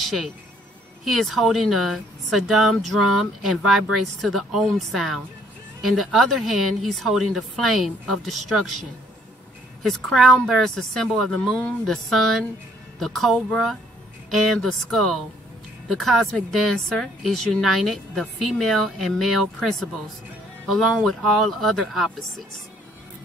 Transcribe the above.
Shape. He is holding a Sadam drum and vibrates to the Om sound. In the other hand, he's holding the flame of destruction. His crown bears the symbol of the moon, the sun, the cobra, and the skull. The cosmic dancer is united the female and male principles, along with all other opposites.